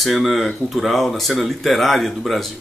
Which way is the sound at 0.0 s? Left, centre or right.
Centre.